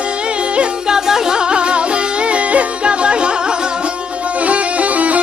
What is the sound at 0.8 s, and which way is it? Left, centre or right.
Music, centre.